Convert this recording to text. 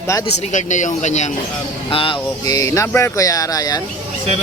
Ba, disregard na yung kanyang. Ah, okay. Number, Kuya Ryan?